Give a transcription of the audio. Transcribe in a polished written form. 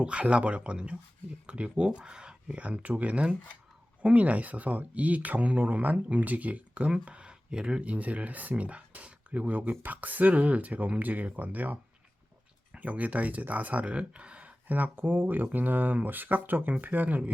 갈라버렸거든요. 그리고 여기 안쪽에는 홈이 나 있어서 이 경로로만 움직이게끔 얘를 인쇄를 했습니다. 그리고 여기 박스를 제가 움직일 건데요. 여기다 이제 나사를 해놨고, 여기는 뭐 시각적인 표현을